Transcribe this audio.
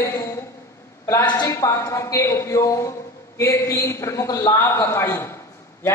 हेतु प्लास्टिक पात्रों के उपयोग के तीन प्रमुख लाभ बताइए।